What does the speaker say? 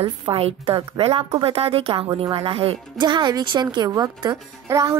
Fight तक। Well, आपको बता दें क्या होने वाला है, जहां एविक्शन के वक्त राहुल।